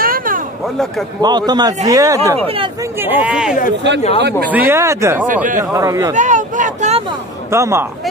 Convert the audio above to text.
بقول لك هتموت. باعوا طمع زيادة. بال 2000 جنيه. في 2000 يا عم. زيادة. يا نهار أبيض. باعوا طمع. طمع.